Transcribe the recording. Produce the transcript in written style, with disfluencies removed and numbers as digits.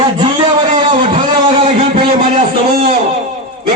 या जिल्ह्यामध्ये या वठाण्या वाघाला घेऊन पहिले माझ्या समोर.